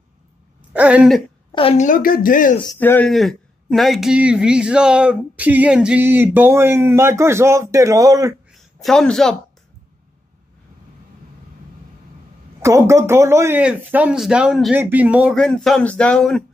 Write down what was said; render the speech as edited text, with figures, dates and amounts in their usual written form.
And look at this, the Nike, Visa, P&G, Boeing, Microsoft, they're all thumbs up. Coca-Cola is thumbs down, JP Morgan thumbs down.